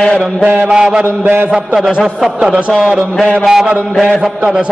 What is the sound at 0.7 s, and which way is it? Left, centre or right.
Mantra, centre.